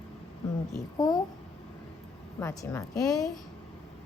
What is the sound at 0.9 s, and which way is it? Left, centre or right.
Speech, centre.